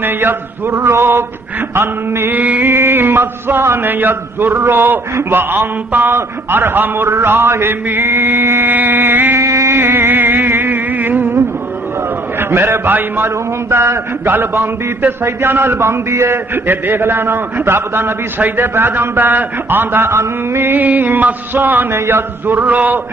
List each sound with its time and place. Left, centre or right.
0.0 s speech: right
2.3 s mantra: right
2.7 s speech: right
8.7 s a sound: right
9.4 s a sound: right
9.8 s insect: right
12.4 s speech: right
13.7 s a sound: right
14.2 s a man's voice: right
16.8 s speech: right
20.0 s mantra: right
21.9 s mantra: right